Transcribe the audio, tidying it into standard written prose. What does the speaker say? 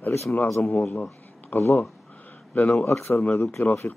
الاسم الأعظم هو الله، الله، لأنه أكثر ما ذكر في.